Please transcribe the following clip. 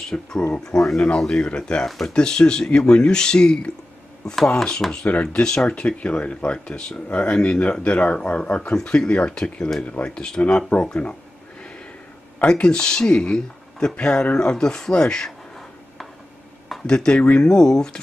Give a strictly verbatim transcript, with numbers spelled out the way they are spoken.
To prove a point, and then I'll leave it at that. But this is, when you see fossils that are disarticulated like this, I mean that are, are, are completely articulated like this, they're not broken up. I can see the pattern of the flesh that they removed.